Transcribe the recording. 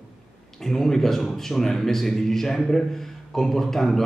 in un'unica soluzione nel mese di dicembre, comportando